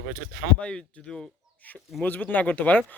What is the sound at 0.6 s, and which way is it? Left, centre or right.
Speech, centre.